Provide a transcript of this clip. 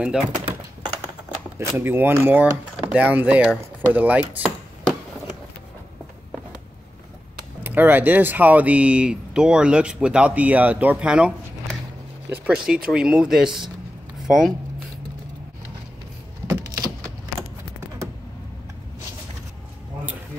Window. There's going to be one more down there for the light. All right, this is how the door looks without the door panel. Let's proceed to remove this foam.